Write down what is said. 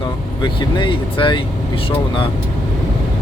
Вихідний, і цей пішов на.